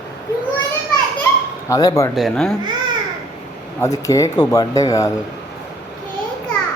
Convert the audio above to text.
అదే బర్త్డేనా? అది cake, birthday కాదు.